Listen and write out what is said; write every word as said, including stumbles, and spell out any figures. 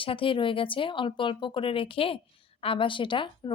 সাথেই রয়ে গেছে। অল্প অল্প করে রেখে আবার সেটা।